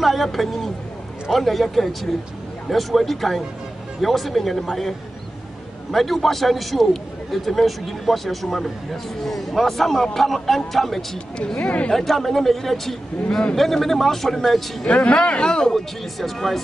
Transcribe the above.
Na yɛ panyini, ɔno na ɛyɛ ka akyire, nanso wadi kan. Deɛ wo se menyɛ no mayɛ. Madi wo bɔhyɛ no so o, enti me nso di me bɔhyɛ so ma me. Ma asama pa no ɛnta m'akyi, ɛnta me ne me yere akyi, ɛne me ne m'asɔre ma akyi. Ɛwɔ Jesus Christ.